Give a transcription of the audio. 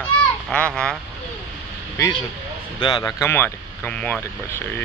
Ага. Видишь? Да, комарик. Комарик большой.